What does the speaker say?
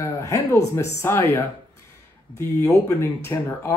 Handel's Messiah, the opening tenor